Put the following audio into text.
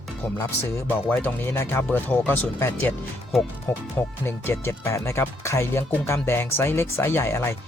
ผมรับซื้อบอกไว้ตรงนี้นะครับ เบอร์โทรก็ 087 666 1778 นะครับ ใครเลี้ยงกุ้งก้ามแดงไซส์เล็กไซส์ใหญ่อะไร